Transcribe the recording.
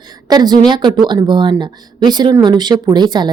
तर जुन्या कटू अनुभवांना विसरून मनुष्य पुढे चालत.